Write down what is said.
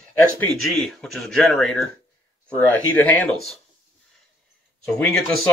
XPG, which is a generator for heated handles. So if we can get this